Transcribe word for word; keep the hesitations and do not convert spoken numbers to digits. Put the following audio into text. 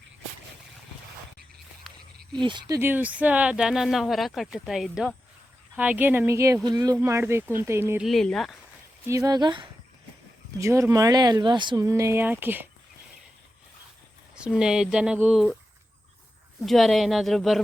ಇಷ್ಟು ದಿವಸ ದನನ ಹೊರ ಕಟ್ಟುತ್ತಾ ಇದ್ದೋ, ಹಾಗೆ ನಮಗೆ ಹುಲ್ಲು ಮಾಡಬೇಕು ಅಂತ ಏನಿರಲಿಲ್ಲ. ಇವಾಗ ಜೋರು ಮಳೆ ಅಲ್ವಾ, ಸುಮ್ಮನೆ ಯಾಕೆ ಸುಮ್ಮನೆ ದನಗೂ ಜ್ವರ ಏನಾದರೂ ಬರ್.